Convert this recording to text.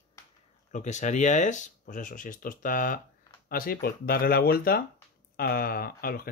Lo que se haría es, pues eso, si esto está así, pues darle la vuelta a los que